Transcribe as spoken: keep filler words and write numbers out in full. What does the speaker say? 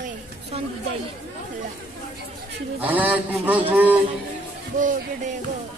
सन्दीप दाइले। Highlight team Roju. Go केटे गो।